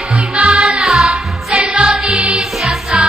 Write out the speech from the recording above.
Muy mala, se lo dice a